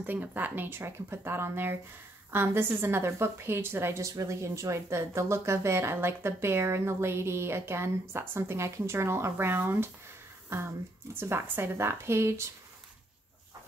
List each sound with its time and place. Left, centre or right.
0.0 s a woman's voice: right
11.1 s a woman's voice: right